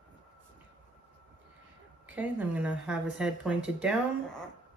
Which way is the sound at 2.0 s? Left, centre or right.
Centre.